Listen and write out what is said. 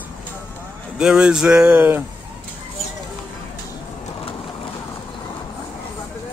There is a.